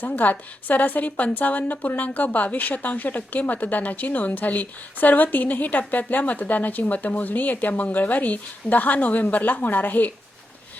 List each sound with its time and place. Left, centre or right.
0.0 s a woman's voice: left